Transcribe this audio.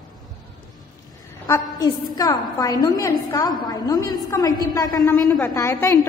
अब इसका बाइनोमियल्स का मल्टीप्लाई करना मैंने बताया था।